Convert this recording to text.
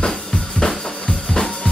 (no speech)